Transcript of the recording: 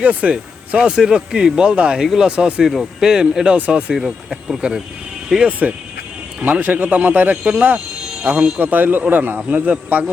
ঠিক আছে? সহসির রোগ কি বলদা, এগুলো সহসির রোগ। প্রেম এটাও সহসির রোগ এক প্রকারের, ঠিক আছে? মানুষের কথা মাথায় রাখবেন না। এখন কথা হইলো ওরা না, আপনি যে পাগল।